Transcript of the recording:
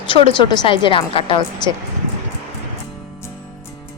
ছোট ছোট সাইজের আম কাটা হচ্ছে।